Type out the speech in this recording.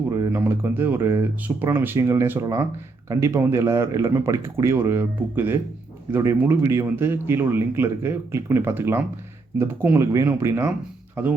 ஒரு நம்மளுக்கு வந்து ஒரு சூப்பரான விஷயங்கள்னே சொல்லலாம். கண்டிப்பாக வந்து எல்லாருமே படிக்கக்கூடிய ஒரு புக் இது. இதோடைய முழு வீடியோ வந்து கீழே உள்ள லிங்க்கில் இருக்குது, கிளிக் பண்ணி பார்த்துக்கலாம். இந்த புக்கு உங்களுக்கு வேணும் அப்படின்னா அதுவும்.